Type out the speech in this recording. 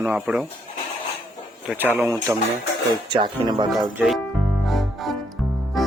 આપણો. તો ચાલો, હું તમને કંઈક ચાખીને બતાવું. જય.